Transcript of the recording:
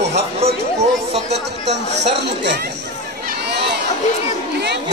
मोहब्बत को फ़कत कंसर्न कहते हैं।